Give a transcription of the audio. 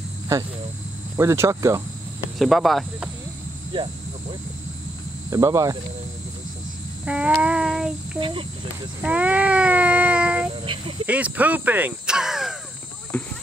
Hey, where'd the truck go? Say bye-bye. Yeah, her boyfriend. Say bye-bye. Bye. Bye. He's pooping!